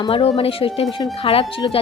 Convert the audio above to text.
আমারও মানে শরীরটা ভীষণ খারাপ ছিল।